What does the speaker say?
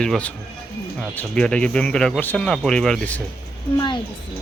বছর। আচ্ছা, বিয়েটা কি প্রেম করে করছেন না পরিবার দিছে? মাই দিছিল।